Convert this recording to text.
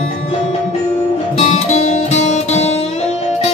(no speech)